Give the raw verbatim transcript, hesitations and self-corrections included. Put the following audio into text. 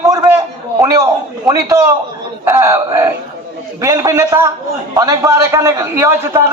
পূর্বে উনি উনি তো বিএনপি নেতা, অনেকবার এখানে ইয়ে হয়েছে তার।